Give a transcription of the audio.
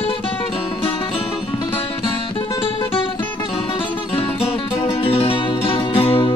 (no speech)